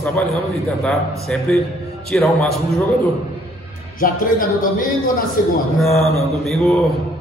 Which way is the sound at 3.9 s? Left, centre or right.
Left.